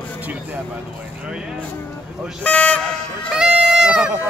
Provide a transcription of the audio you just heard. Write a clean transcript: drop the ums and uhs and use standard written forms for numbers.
To your dad, by the way. Oh, yeah. Oh, shit.